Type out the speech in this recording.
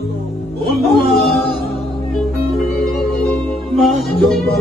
Olúwa máa jọba.